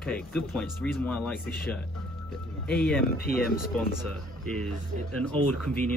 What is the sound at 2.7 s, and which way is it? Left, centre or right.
Speech, centre.